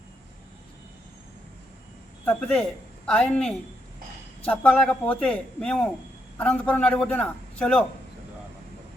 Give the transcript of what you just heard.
తప్పితే ఆయన్ని చెప్పలేకపోతే మేము అనంతపురం నడిబొడ్డున చలో.